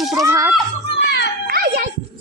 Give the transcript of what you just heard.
সুপ্রভাত।